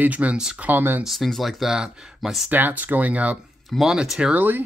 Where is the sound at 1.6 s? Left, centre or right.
Centre.